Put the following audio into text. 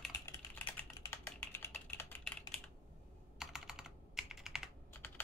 (no speech)